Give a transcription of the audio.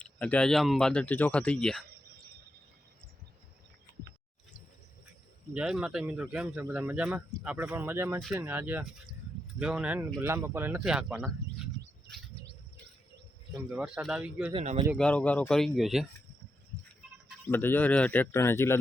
અત્યારે આજે આમ વાદળ ચોખ્ખા થઈ ગયા. જય માતા મિત્રો, કેમ છે બધા મજામાં? આપણે પણ મજામાં જ છે ને. આજે બેહોને હે ને લાંબા પલે નથી હાંકવાના, કેમ કે વરસાદ આવી ગયો છે ને. આમાં જો ગારો ગારો કરી ગયો છે બધે. જો ટ્રેક્ટરને ચીલા.